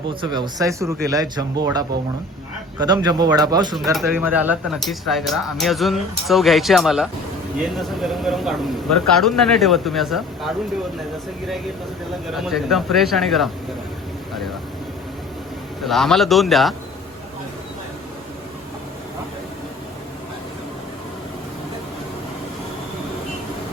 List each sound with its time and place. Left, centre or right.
0.2 s speech: centre
2.8 s speech: centre
3.8 s speech: centre
12.3 s speech: centre
15.8 s speech: centre